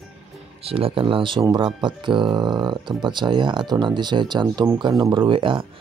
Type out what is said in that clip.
Silakan langsung merapat ke tempat saya atau nanti saya cantumkan nomor WA.